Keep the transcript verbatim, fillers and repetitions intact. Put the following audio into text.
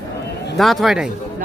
দাঁত হয় নাই।